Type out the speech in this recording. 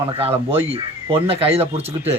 காலம் போய் பொண்ணை கையில புடிச்சுக்கிட்டு.